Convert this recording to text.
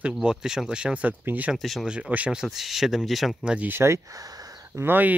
Było 1850, 1870 na dzisiaj. No i